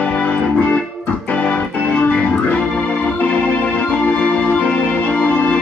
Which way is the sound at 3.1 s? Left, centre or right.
Left.